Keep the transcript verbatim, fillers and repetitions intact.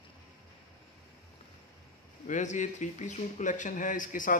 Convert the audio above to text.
वैसे ये three piece suit collection है, इसके साथ।